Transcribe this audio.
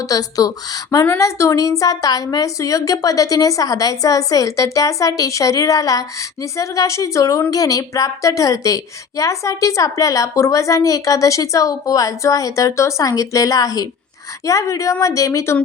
असतो. म्हणूनच दोन्हींचा ताळमेळ सुयोग्य पद्धतीने साधायचा असेल तर त्यासाठी शरीराला निसर्गाशी जुळवून घेणे प्राप्त ठरते. यासाठीच आपल्याला पूर्वजांनी एकादशीचा उपवास जो आहे तर तो सांगितलेला आहे. या व्हिडिओमध्ये मी.